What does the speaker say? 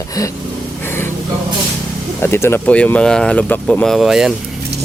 At ito na po yung mga hollow block po mga kababayan.